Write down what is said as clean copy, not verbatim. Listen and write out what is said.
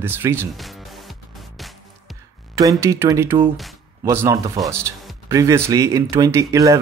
This region. 2022 was not the first. Previously, in 2011,